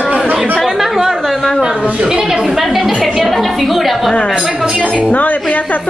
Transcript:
Sale más gordo, es más gordo. Tienes que firmarte antes que pierdas la figura, porque después conmigo sí. No, después ya está.